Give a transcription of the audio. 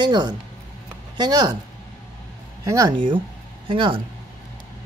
Hang on. Hang on. Hang on, you. Hang on.